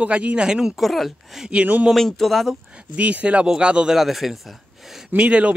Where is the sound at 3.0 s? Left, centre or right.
Right.